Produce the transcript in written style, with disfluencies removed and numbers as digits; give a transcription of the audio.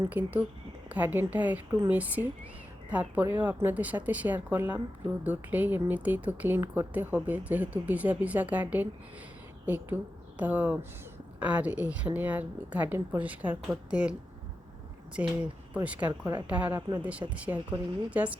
কিন্তু গার্ডেনটা একটু মেসি, তারপরেও আপনাদের সাথে শেয়ার করলাম। রোদ উঠলেই এমনিতেই তো ক্লিন করতে হবে, যেহেতু ভিজা ভিজা গার্ডেন একটু তো। আর এখানে আর গার্ডেন পরিষ্কার করতে যে পরিষ্কার করাটা আর আপনাদের সাথে শেয়ার করিনি, জাস্ট।